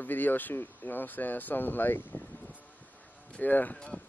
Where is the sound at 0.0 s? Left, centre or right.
Left.